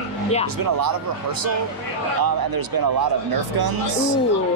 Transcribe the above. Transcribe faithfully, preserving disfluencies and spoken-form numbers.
Yeah. There's been a lot of rehearsal, um, and there's been a lot of Nerf guns. Ooh.